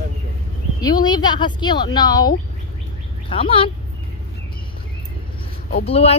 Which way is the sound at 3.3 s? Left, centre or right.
Centre.